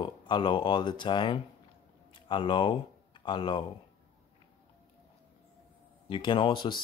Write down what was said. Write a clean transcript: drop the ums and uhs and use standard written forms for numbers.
Allow all the time, allow, allow. You can also